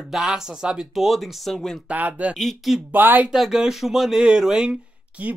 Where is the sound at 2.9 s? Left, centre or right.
Right.